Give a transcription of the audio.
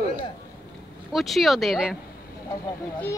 Uçuyor Derin.